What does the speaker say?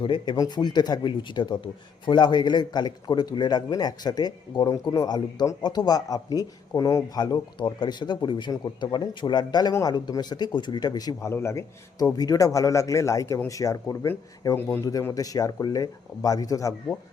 ধরে এবং ফুলতে থাকবে লুচিটা তত। ফোলা হয়ে গেলে কালেক্ট করে তুলে রাখবেন। একসাথে গরম কোনো আলুর দম অথবা আপনি কোনো ভালো তরকারির সাথে পরিবেশন করতে পারেন। ছোলার ডাল এবং আলুর দমের সাথে কচুরিটা বেশি ভালো লাগে। তো ভিডিওটা ভালো লাগলে লাইক এবং শেয়ার করবেন এবং বন্ধুদের মধ্যে শেয়ার করলে বাধিত থাকবো।